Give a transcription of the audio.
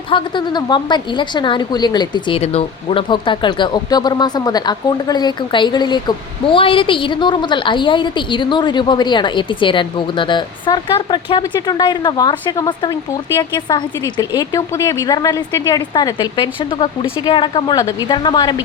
ഭാഗത്തു നിന്നും വമ്പൻ ഇലക്ഷൻ ആനുകൂല്യങ്ങൾ എത്തിച്ചേരുന്നു. ഗുണഭോക്താക്കൾക്ക് ഒക്ടോബർ മാസം മുതൽ അക്കൗണ്ടുകളിലേക്കും കൈകളിലേക്കും 3200 മുതൽ 5200 രൂപ വരെയാണ് എത്തിച്ചേരാൻ പോകുന്നത്. സർക്കാർ പ്രഖ്യാപിച്ചിട്ടുണ്ടായിരുന്ന വാർഷിക മസ്റ്ററിംഗ് പൂർത്തിയാക്കിയ സാഹചര്യത്തിൽ ഏറ്റവും പുതിയ വിതരണ ലിസ്റ്റിന്റെ അടിസ്ഥാനത്തിൽ പെൻഷൻ തുക കുടിശ്ശികയടക്കമുള്ളത് വിതരണം.